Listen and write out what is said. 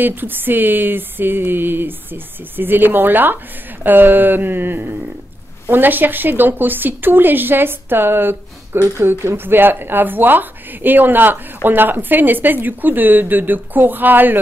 Tous ces éléments-là. On a cherché donc aussi tous les gestes qu'on pouvait avoir et on a fait une espèce du coup de chorale.